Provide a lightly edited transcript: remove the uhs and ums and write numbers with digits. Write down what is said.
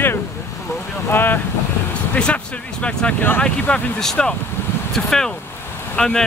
It's absolutely spectacular. I keep having to stop to film and then